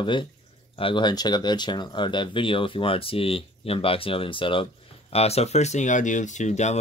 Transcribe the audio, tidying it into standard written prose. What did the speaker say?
Of it. Go ahead and check out that channel or that video if you want to see the unboxing of it and setup. So first thing you gotta do is to download.